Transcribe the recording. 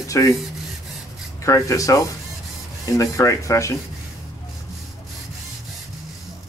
To correct itself in the correct fashion.